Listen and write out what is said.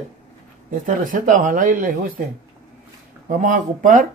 Esta receta ojalá y les guste. Vamos a ocupar.